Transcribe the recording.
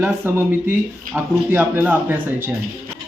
सममिती आकृती आपल्याला अभ्यासायची आहे.